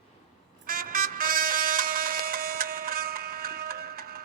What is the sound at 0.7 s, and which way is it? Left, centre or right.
Vehicle, right.